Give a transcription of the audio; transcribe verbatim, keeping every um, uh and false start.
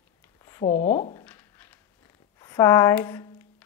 four, five,